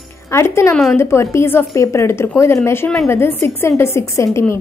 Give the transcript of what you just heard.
அடுத்து நம்ம வந்து இப்போ ஒரு piece of paper எடுத்திருக்கோம். இதோட மெஷர்மெண்ட் வந்து 6 × 6 cm.